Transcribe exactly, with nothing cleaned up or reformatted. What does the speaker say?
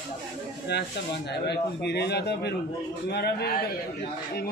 रास्ता बंद है भाई, कुछ गिरेगा तो फिर तुम्हारा भी।